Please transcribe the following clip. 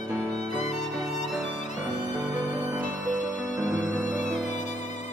(no speech)